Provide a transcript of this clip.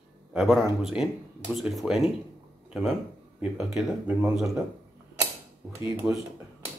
عبارة عن جزئين، الجزء الفوقاني تمام بيبقى كده بالمنظر ده، وفي جزء.